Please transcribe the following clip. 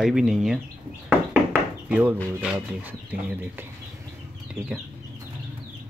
भी नहीं है, प्योर ब्रूड आप देख सकते हैं, ये देखें, ठीक है।